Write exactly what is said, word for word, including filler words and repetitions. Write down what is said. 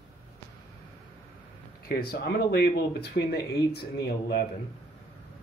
Okay, so I'm gonna label between the eight and the eleven.